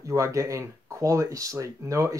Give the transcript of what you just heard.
You are getting quality sleep. Notice.